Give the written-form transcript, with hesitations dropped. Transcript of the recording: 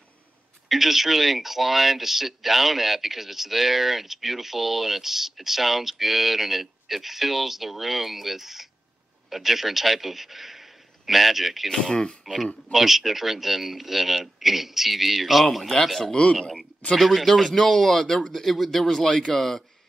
you're just really inclined to sit down at because it's there and it's beautiful and it sounds good and it fills the room with a different type of magic, you know, much, much different than a TV or something. Oh my, absolutely. So there was no, there was like.